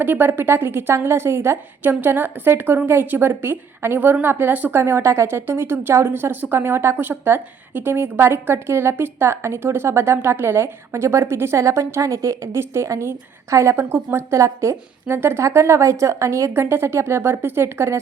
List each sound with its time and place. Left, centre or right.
0.0 s a woman's voice: right
4.7 s a woman's voice: right
15.0 s a woman's voice: right